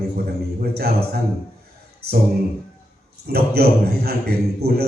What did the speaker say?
โคตมีพระเจ้าท่าน ทรง ยกย่องให้ท่านเป็นผู้เลิศ